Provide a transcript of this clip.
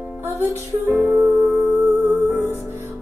Of a truth.